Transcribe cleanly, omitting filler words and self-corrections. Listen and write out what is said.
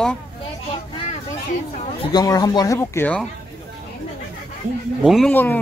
구경을 한번 해볼게요. 먹는 거는.